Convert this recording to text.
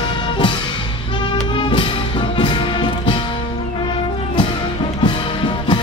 (no speech)